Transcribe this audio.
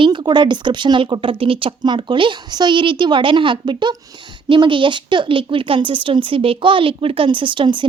Link ಕೂಡ ಡಿಸ್ಕ್ರಿಪ್ಷನಲ್ಲಿ ಕೊಟ್ಟಿರ್ತೀನಿ, ಚೆಕ್ ಮಾಡ್ಕೊಳ್ಳಿ. ಸೊ ಈ ರೀತಿ ವಡೆನ ಹಾಕಿಬಿಟ್ಟು ನಿಮಗೆ ಎಷ್ಟು ಲಿಕ್ವಿಡ್ ಕನ್ಸಿಸ್ಟೆನ್ಸಿ ಬೇಕೋ ಆ ಲಿಕ್ವಿಡ್ ಕನ್ಸಿಸ್ಟೆನ್ಸಿ.